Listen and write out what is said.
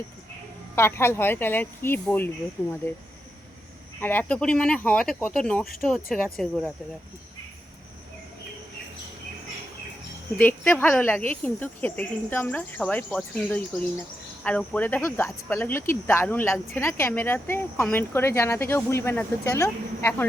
কাঁঠাল হয় তাহলে আর কি বলবো তোমাদের। আর এত পরিমাণে হওয়াতে কত নষ্ট হচ্ছে গাছের গোড়াতে দেখো। দেখতে ভালো লাগে কিন্তু খেতে কিন্তু আমরা সবাই পছন্দই করি না। আর ওপরে দেখো গাছপালাগুলো কি দারুণ লাগছে না ক্যামেরাতে, কমেন্ট করে জানাতে কেউ ভুলবে না। তো চলো এখন।